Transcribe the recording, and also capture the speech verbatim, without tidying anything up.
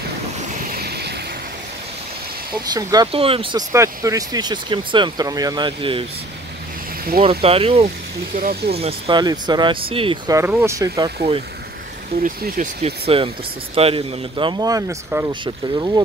В общем, готовимся стать туристическим центром, я надеюсь. Город Орел, литературная столица России, хороший такой туристический центр со старинными домами, с хорошей природой.